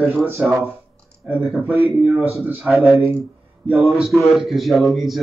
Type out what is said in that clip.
Schedule itself, and they're complete, and you notice that it's highlighting. Yellow is good because yellow means